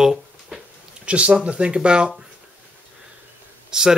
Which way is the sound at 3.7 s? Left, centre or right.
Centre.